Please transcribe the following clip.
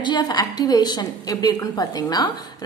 Energy of activation எப்படி இருக்குன்னு பார்த்தீங்கன்னா,